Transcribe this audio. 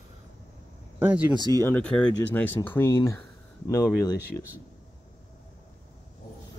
As you can see, undercarriage is nice and clean, no real issues.